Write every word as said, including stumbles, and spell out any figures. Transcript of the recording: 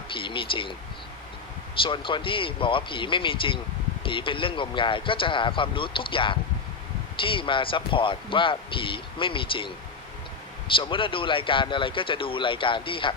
ผีมีจริง ส่วนคนที่บอกว่าผีไม่มีจริง ผีเป็นเรื่องงมงาย ก็จะหาความรู้ทุกอย่างที่มา support ว่าผีไม่มีจริง สมมติเราดูรายการอะไรก็จะดูรายการที่หัก